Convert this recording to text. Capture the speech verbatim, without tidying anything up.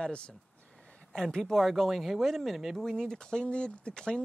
Medicine. And people are going, hey, wait a minute, maybe we need to clean the, the clean.